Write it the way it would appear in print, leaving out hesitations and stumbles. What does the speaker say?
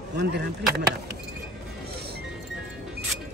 1 dirham, please, madam.